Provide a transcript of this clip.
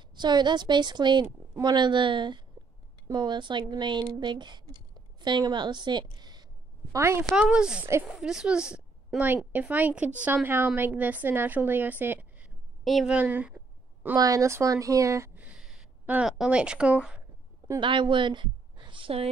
So that's basically one of the, well, it's like the main big thing about the set. If I could somehow make this an actual Lego set, even this one here, electrical, I would. So.